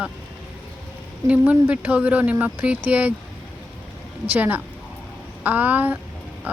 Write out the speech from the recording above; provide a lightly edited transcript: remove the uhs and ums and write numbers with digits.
ನಿಮ್ಮನ್ನು ಬಿಟ್ಟು ಹೋಗಿರೋ ನಿಮ್ಮ ಪ್ರೀತಿಯ ಜನ. ಆ.